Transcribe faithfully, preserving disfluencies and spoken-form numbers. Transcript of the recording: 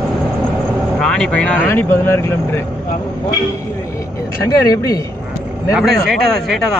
ராணி பதினாறு. ராணி பதினாறு கிலோமீட்டரு. சங்கர் எப்படி? அப்படியே ஸ்ட்ரைட்டாக தான், ஸ்ட்ரைட்டாக தான்.